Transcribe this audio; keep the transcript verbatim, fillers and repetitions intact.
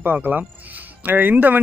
பார்க்கலாம். இந்த வண்டி.